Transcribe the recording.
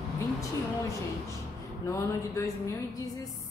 21, gente. No ano de 2016.